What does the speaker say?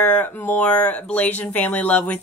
More Blasian family love with